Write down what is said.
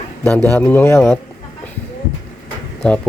Dahan-dahan ninyong iangat. Tapos